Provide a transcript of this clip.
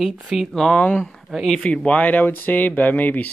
8 feet long, 8 feet wide, I would say, by maybe